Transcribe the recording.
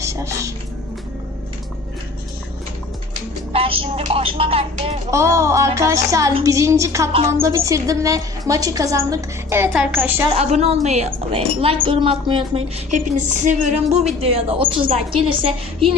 Arkadaşlar. Ben şimdi koşma taktiği Oo arkadaşlar, birinci katmanda bitirdim ve maçı kazandık. Evet arkadaşlar, abone olmayı ve like, yorum atmayı unutmayın. Hepinizi seviyorum. Bu videoya da 30 like gelirse yine